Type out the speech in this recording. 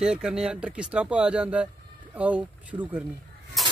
شیئر کرنے آں لینٹر کس طرح پایا جاندا اے۔ تے آؤ شروع کرنے آں۔